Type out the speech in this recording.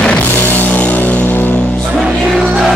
When you